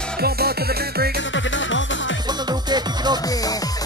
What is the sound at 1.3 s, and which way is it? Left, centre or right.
Music, left.